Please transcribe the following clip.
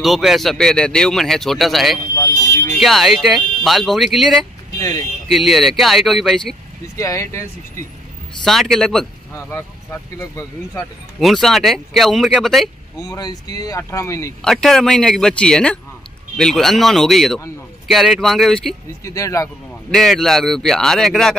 दो पैर सफेद है, देवमन है, छोटा सा है। क्या हाइट है? बाल भंवरी क्लियर है? क्लियर है। क्लियर है। क्या हाइट होगी भाई इसकी? इसकी हाइट है 60। 60 के लगभग। हाँ, 60 के लगभग, 59 है। 59 है। क्या उम्र क्या बताई? उम्र इसकी 18 महीने की। 18 महीने की बच्ची है ना? हाँ। बिल्कुल अननोन हो गई है तो। क्या रेट मांग रहे हो इसकी? इसकी 1.5 लाख रुपए मांग। 1.5 लाख रुपया। आ रहे हैं ग्राहक।